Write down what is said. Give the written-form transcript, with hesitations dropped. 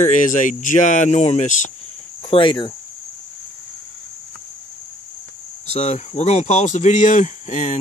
There is a ginormous crater. So we're going to pause the video and